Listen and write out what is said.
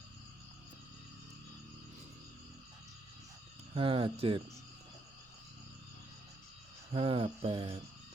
57 58